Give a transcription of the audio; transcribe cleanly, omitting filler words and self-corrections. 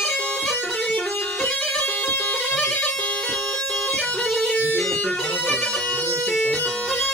Hadi. Videoya çek bana da gönder. Videoya çek bana da gönder.